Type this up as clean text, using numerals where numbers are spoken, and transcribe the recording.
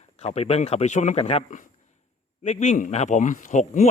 เข้าไปเบิ้งเข้าไปชมน้ำกันครับ เลขวิ่งนะครับผม6งวด